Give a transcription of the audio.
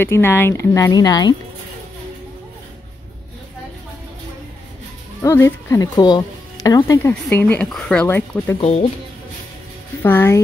$59.99. Oh, these are kind of cool. I don't think I've seen the acrylic with the gold.